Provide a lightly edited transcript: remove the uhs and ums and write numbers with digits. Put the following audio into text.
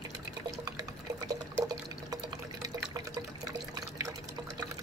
(no speech)